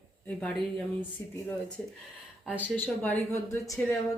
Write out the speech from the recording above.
এই বাড়ির আমি স্মৃতি রয়েছে। আর সেসব বাড়ি ঘর ছেড়ে আবার।